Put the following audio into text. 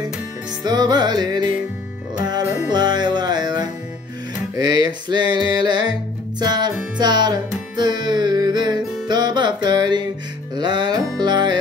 как 100 балерин. Ла-ла-ла-ла-ла. Если не лень, тара-тара, то повтори. Ла-ла-ла.